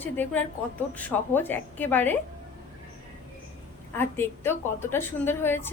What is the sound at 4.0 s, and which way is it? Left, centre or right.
A woman's voice, centre.